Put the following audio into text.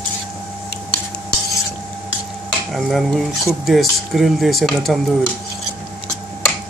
And then we will cook this, grill this in the tandoori.